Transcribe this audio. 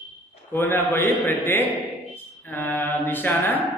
कोई ना कोई प्रत्येक निशाना।